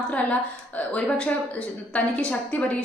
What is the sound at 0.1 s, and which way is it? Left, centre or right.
A woman's voice, left.